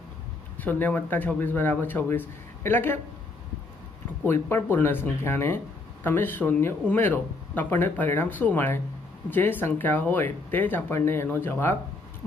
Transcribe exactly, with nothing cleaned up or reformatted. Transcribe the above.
શૂન્ય વત્તા છવ્વીસ બરાબર છવ્વીસ. એટલે કે કોઈ પણ પૂર્ણ સંખ્યાને તમે શૂન્ય ઉમેરો તો આપણને પરિણામ શું મળે? જે સંખ્યા હોય તે જ આપણને એનો જવાબ.